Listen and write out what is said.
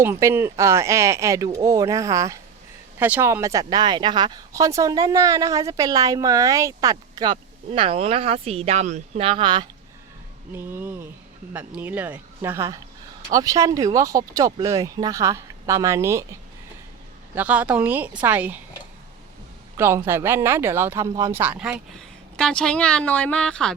ปุ่มเป็นAir Duo นะคะ ถ้าชอบมาจัดได้นะคะ คอนโซลด้านหน้านะคะ จะเป็นลายไม้ตัดกับหนังนะคะ สีดำนะคะ นี่แบบนี้เลยนะคะ ออปชันถือว่าครบจบเลยนะคะ ประมาณนี้ แล้วก็ตรงนี้ใส่ กล่องใส่แว่นนะ เดี๋ยวเราทำความสะอาดให้ การใช้งานน้อยมากค่ะ